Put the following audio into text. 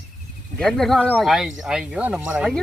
ઘેર બેઠો હાલો. આઈ ગયો નંબર, આવી.